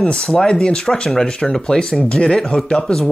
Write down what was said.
And slide the instruction register into place and get it hooked up as well.